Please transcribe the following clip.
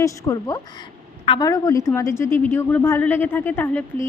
শেষ করব। আবারও বলি, তোমাদের যদি ভিডিওগুলো ভালো লেগে থাকে তাহলে প্লিজ।